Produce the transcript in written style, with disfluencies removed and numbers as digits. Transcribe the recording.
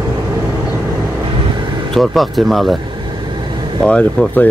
Torpaq deməli aeroporta.